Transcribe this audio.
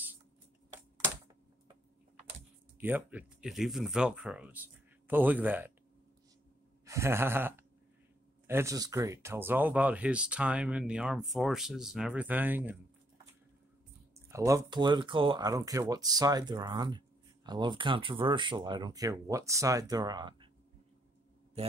Yep, it even Velcros. But look at that. That's just great. Tells all about his time in the armed forces and everything. And I love political. I don't care what side they're on. I love controversial. I don't care what side they're on.